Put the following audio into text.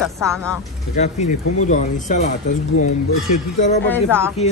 Sana. Perché alla fine pomodoro, insalata, sgombo, cioè tutta roba che